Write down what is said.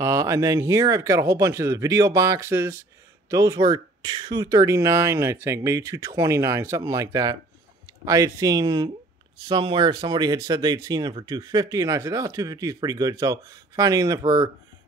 And then here I've got a whole bunch of the video boxes. Those were $239, I think, maybe $229, something like that. I had seen somewhere somebody had said they'd seen them for $250, and I said, oh, $250 is pretty good. So finding them for